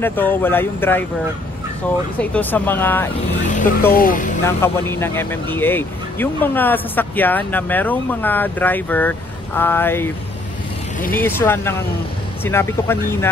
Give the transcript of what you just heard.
Na to, wala yung driver. So, isa ito sa mga ito-tow ng kawani ng MMDA. Yung mga sasakyan na merong mga driver ay ini-issuehan ng sinabi ko kanina.